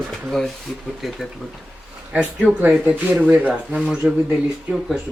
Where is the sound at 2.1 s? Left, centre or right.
Centre.